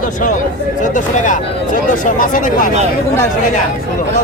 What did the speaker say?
1400 টাকা, 1400, মাছ অনেক মাছ, 1500 টাকা।